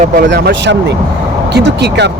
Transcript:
বলা যায় আমার সামনে, কিন্তু কি।